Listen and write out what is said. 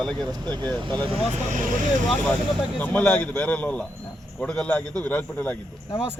ತಲೆಗೆ ರಸ್ತೆಗೆ ತಲೆ ನಮ್ಮಲ್ಲೇ ಆಗಿದ್ದು, ಬೇರೆ ಎಲ್ಲೂ ಅಲ್ಲ. ಕೊಡಗಲ್ಲೇ ಆಗಿದ್ದು, ವಿರಾಜಪೇಟೆಯಲ್ಲಿ ಆಗಿದ್ದು. ನಮಸ್ಕಾರ.